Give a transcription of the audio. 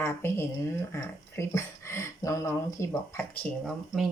ไปเห็นคลิป น้องๆที่บอกผัดขิงแล้วไม่